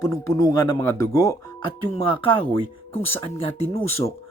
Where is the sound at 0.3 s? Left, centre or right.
Centre.